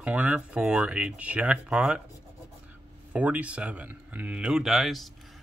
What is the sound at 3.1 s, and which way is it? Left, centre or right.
Speech, centre.